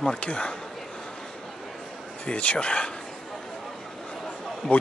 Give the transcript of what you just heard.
Ярмарки вечер.